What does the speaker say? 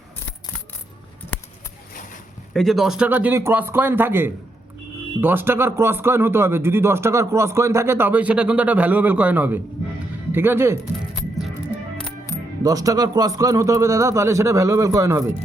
এই যে 10 টাকার যদি ক্রস কয়েন থাকে, 10 টাকার ক্রস কয়েন হতে হবে। যদি 10 টাকার ক্রস কয়েন থাকে তবেই সেটা কিন্তু একটা ভ্যালুয়েবল কয়েন হবে, ঠিক আছে? 10 টাকার ক্রস কয়েন হতে হবে দাদা, তাহলে সেটা ভ্যালুয়েবল কয়েন হবে।